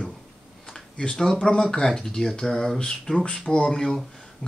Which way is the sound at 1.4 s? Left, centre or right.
Centre.